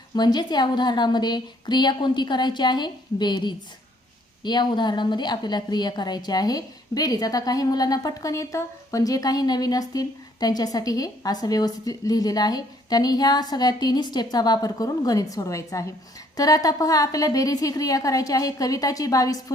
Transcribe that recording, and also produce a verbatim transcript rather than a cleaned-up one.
म्हणजेच या उदाहरणामध्ये क्रिया कोणती करायची आहे? बेरीज. या उदाहरणामध्ये आपल्याला क्रिया करायची आहे बेरीज. आता काही मुलांना पटकन येतं, पण जे काही नवीन असतील त्यांच्यासाठी हे असं व्यवस्थित लिहिलेलं आहे. त्यांनी ह्या सगळ्या तिन्ही स्टेपचा वापर करून गणित सोडवायचं आहे. तर आता पहा, आपल्याला बेरीज ही क्रिया करायची आहे. कविताची बावीस.